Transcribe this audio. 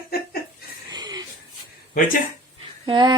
হয়েছে? হ্যাঁ।